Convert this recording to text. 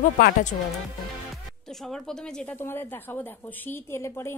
পাটা চোবাবো। তো সবার প্রথমে যেটা তোমাদের দেখাবো, দেখো শীত এলে পরেই।